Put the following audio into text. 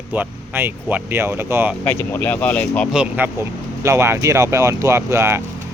ตรวจให้ขวดเดียว แล้วก็ใกล้จะหมดแล้วก็เลยขอเพิ่มครับผมระหว่างที่เราไป on tour เผื่อ